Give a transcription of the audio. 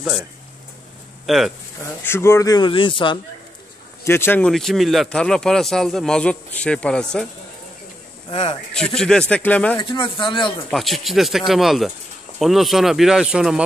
Dayı. Evet. Şu gördüğünüz insan geçen gün 2 milyar tarla parası aldı. Mazot şey parası. He. Çiftçi destekleme. Ekilmedi, tarlayı aldı. Bak çiftçi destekleme aldı. Ondan sonra bir ay sonra.